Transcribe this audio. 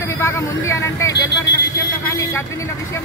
విభాగం ఉంది అని అంటే డెలివరీల విషయంలో కానీ గర్భిణీల విషయంలో.